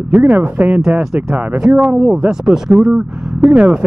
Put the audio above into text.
You're going to have a fantastic time. If you're on a little Vespa scooter, you're going to have a